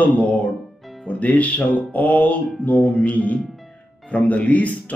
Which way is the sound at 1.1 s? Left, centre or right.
Left.